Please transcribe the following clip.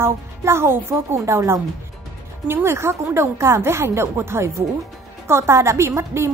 La Hầu vô cùng đau lòng. Những người khác cũng đồng cảm với hành động của Thời Vũ. Cậu ta đã bị mất đi.